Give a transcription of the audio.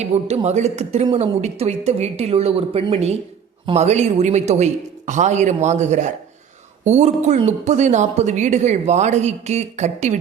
போட்டு மகளுக்கு திருமணம் முடித்து வைத்த வீட்டில் உள்ள ஒரு பெண்மணி மகளிர் உரிமை தொகை 1000 வாங்குகிறார். ஊருக்குள் 30-40 வீடுகள் வாடகைக்கு கட்டி.